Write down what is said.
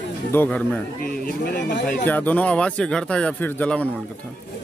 दो घर में? जी, एक मेरे एक मेरे भाई। क्या दोनों आवासीय घर था या फिर जलावन का था?